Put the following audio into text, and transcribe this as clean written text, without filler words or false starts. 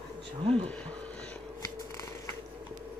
Jungle Book.